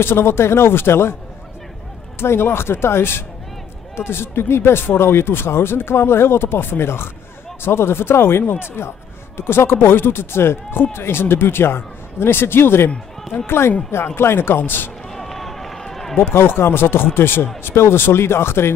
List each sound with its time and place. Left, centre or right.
0.0 s speech: left
2.1 s speech: left
14.6 s speech: left
15.0 s run: centre
16.2 s speech: left